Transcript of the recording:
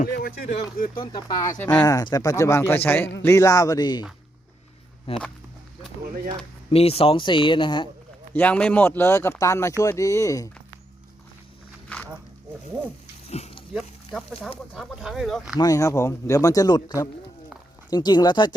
เรียกว่าชื่อเดิมคือต้นจำปาใช่ไหม แต่ปัจจุบันก็ใช้ลีลาวดี ครับ มีสองสีนะฮะ ยังไม่หมดเลยกับตันมาช่วยดี โอ้โห เหยียบจับไปสามกระถางเลยเหรอ ไม่ครับผม เดี๋ยวมันจะหลุดครับ จริง ๆ แล้วถ้า